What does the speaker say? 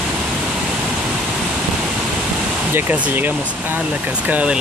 Ya casi llegamos a la cascada de la